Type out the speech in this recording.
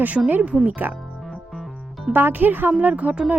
প্রশাসনের ভূমিকা। বাঘের হামলার ঘটনা।